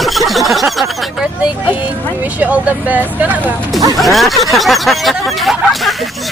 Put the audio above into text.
Happy birthday, King. We wish you all the best. Kana ba?